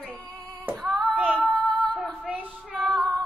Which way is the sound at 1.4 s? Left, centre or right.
Centre.